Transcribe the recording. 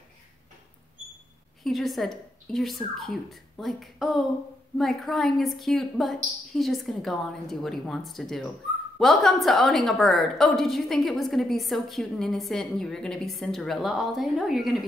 He just said, you're so cute. Like, oh, my crying is cute, but he's just gonna go on and do what he wants to do. Welcome to owning a bird. Oh, did you think it was gonna be so cute and innocent and you were gonna be Cinderella all day? No, you're gonna be